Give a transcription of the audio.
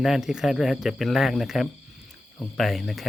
ด้านที่คาดว่าจะเป็นรากนะครับ ลงไปนะครับ